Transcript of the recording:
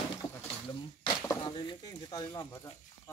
Gelem. Tali niki nggih tali lambat.